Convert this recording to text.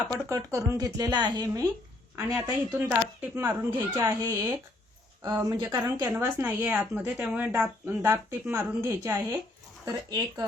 कापड कट करून घेतलेला आहे मी आणि आता इथून दाब टीप मारून घ्यायची आहे एक, म्हणजे कारण कॅनव्हास नाही आहे आतमध्ये, त्यामुळे दाब टीप मारून घ्यायची आहे. तर एक.